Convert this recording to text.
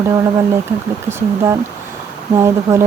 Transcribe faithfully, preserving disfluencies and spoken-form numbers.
കൂടെയുള്ള bell icon click ചെയ്താൽ ഞാൻ ഇതുപോലെ.